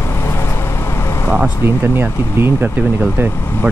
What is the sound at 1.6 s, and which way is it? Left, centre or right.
Speech, right.